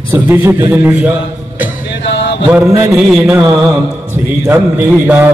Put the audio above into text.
ശ്രുതിഷു വർണ്ണനീനാം ശ്രീതം Leela.